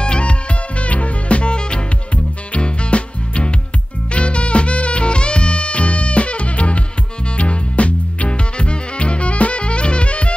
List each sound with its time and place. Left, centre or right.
0.0 s music: left